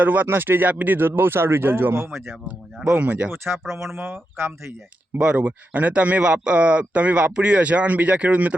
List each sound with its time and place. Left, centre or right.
0.0 s speech: right
0.7 s speech: right
0.9 s speech: right
2.9 s speech: right
3.3 s speech: right
5.2 s speech: right